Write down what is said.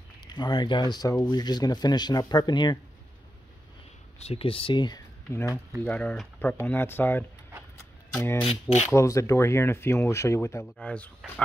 All right, guys, so we're just gonna finish up prepping here. So you can see, you know, we got our prep on that side, and we'll close the door here in a few and we'll show you what that looks like. Guys,